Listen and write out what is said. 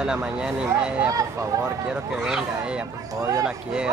De la mañana y media, por favor, quiero que venga ella, por favor, yo la quiero.